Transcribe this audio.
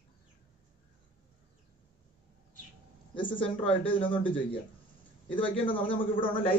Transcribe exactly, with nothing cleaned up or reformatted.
Just സെന്ററായിട്ട് ഇതിനൊന്ന് ഒട്ടിച്ച് വയ്ക്കുക. ഇത് വെക്കേണ്ടതെന്ന് പറഞ്ഞാൽ നമുക്ക് ഇവിടെ ലൈറ്റ്.